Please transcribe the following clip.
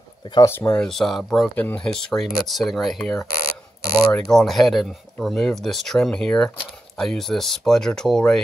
The customer has broken his screen that's sitting right here. I've already gone ahead and removed this trim here. I use this spudger tool right